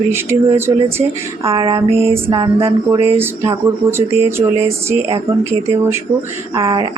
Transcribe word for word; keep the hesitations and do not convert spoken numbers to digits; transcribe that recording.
বৃষ্টি হয়ে চলেছে। আর আমি স্নান দান করে ঠাকুর পুজো দিয়ে চলে এসেছি, এখন খেতে বসবো। আর।